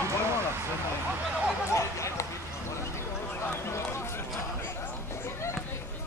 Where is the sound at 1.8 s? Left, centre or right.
Left.